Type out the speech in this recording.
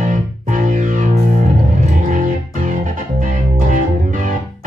(no speech)